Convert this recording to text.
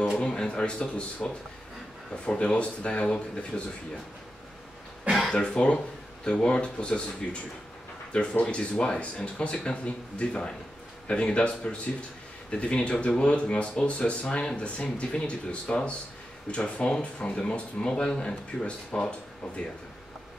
Theorum and Aristotle's thought for the lost dialogue, the Philosophia. Therefore, the world possesses virtue. Therefore, it is wise and consequently divine. Having thus perceived the divinity of the world, we must also assign the same divinity to the stars, which are formed from the most mobile and purest part of the ether.